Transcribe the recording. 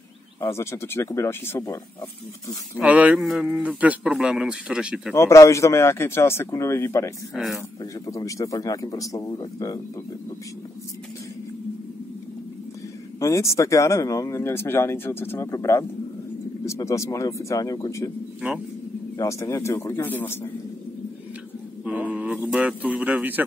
A začne točit jakoby další soubor. Ale bez problému, nemusíš to řešit. Jako. No právě, že tam je nějaký třeba sekundový výpadek. Jo. Takže potom, když to je pak v nějakém proslovu, tak to je blbší. No nic, tak já nevím, no, neměli jsme žádný cíl, co chceme probrat, tak bychom to asi mohli oficiálně ukončit. No. Já stejně, tyjo, kolik je hodin vlastně? No. To už bude víc jak